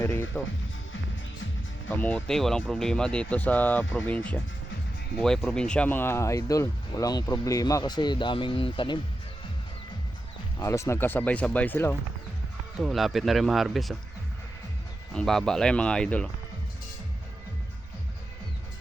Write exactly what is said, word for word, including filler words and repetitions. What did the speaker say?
Rito. Kamote, walang problema dito sa probinsya. Buhay probinsya, mga idol, walang problema kasi daming tanim. Halos nagkasabay-sabay sila oh. Ito, lapit na rin ma-harvest oh. Ang baba lang, mga idol oh.